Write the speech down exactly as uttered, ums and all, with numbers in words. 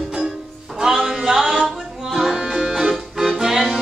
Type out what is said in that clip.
Fall in love with one.